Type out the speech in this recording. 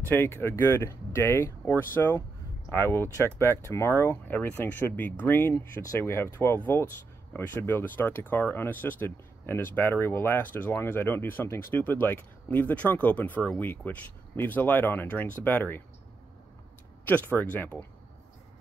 Take a good day or so. I will check back tomorrow. Everything should be green, should say we have 12 volts, and we should be able to start the car unassisted. And this battery will last as long as I don't do something stupid like leave the trunk open for a week, which leaves the light on and drains the battery. Just for example.